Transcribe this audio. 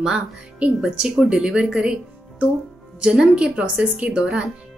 माँ एक बच्चे को डिलीवर करे तो जन्म के प्रोसेस के दौरान।